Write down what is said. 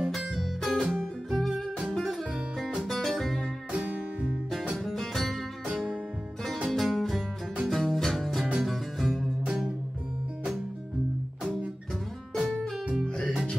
Hey.